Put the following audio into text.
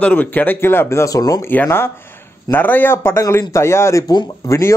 ஆதரவு கிடைக்கல அப்படின்னு தான் சொல்லணும். ஏன்னா நிறைய படங்களின் தயாரிப்பும் விநியோக.